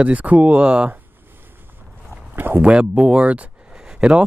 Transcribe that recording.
Got these cool web boards. It all